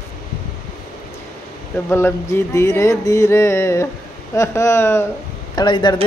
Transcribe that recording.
तो बलम जी धीरे धीरे थोड़ा इधर।